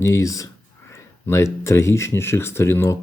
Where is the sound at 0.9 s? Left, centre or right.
Left.